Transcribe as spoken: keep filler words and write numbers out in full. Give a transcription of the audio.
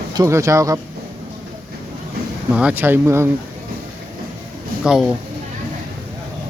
ช่วงเช้าๆครับ มหาชัยเมือง เก่า